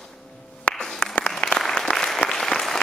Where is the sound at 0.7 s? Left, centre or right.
Left.